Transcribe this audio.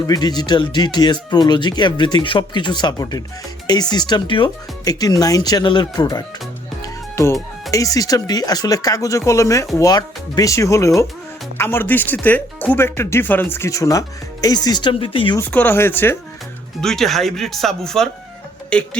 Digital, DTS, Pro Logic, everything সব কিছু supported. এই সিস্টেমটিও একটি 9 চ্যানেলের প্রোডাক্ট। তো এই সিস্টেমটি আসলে কাগজে কলমে ওয়াট বেশি হলেও আমার দৃষ্টিতে খুব একটা ডিফারেন্স কিছু না। এই সিস্টেমটিতে ইউজ করা হয়েছে দুইটি হাইব্রিড সাবউফার, একটি।